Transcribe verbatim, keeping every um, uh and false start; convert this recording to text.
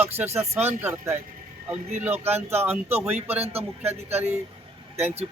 अक्षरशः सहन करतायत. अगदी लोकांचा अंत होईपर्यंत मुख्याधिकारी त्यांची.